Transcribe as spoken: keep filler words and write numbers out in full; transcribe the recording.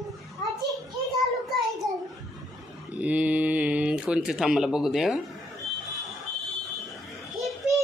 आजी, हे घालू का हे घालू? हम्म, कोणते थांब, मला बघू दे हं. हे.